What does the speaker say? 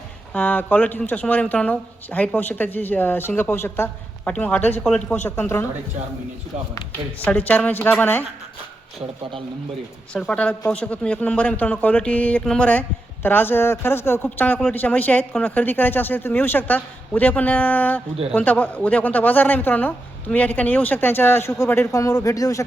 Quality तुमच्या समोर आहे मित्रांनो. हाईट पाहू शकता त्याची, शिंग पाहू शकता, पाठीमाग आडलची क्वालिटी पाहू शकता मित्रांनो. 4.5 महिन्याची गाभण आहे. 4.5 महिन्याची गाभण आहे. सडपाटाला नंबर एक. सडपाटाला पाहू शकता तुम्ही, एक नंबर आहे मित्रांनो. क्वालिटी एक नंबर आहे. तर आज खरंच खूप चांगल्या क्वालिटीच्या म्हशी आहेत. कोणाला खरेदी करायची असेल तर तुम्ही येऊ शकता. उद्या पण उद्या. उद्या कोणता बाजार नाही मित्रांनो. तुम्ही या ठिकाणी येऊ शकता, यांच्या शिवकृपा डेअरी फार्मवर भेट देऊ शकता.